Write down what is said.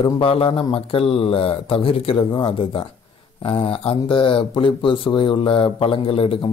பெரும்பாலான மக்கள் தவிர்க்கிறதும் அதுதான். அந்த புளிப்பு சுவை உள்ள பழங்கள் எடுக்கும்.